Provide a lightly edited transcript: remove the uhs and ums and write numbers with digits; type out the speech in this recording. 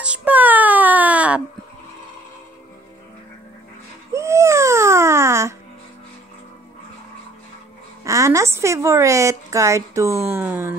SpongeBob! Yeah! Anna's favorite cartoon.